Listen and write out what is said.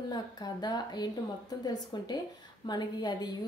ఉన్న కథ ఏంటో మొత్తం తెలుసుకుంటే మనకి అది.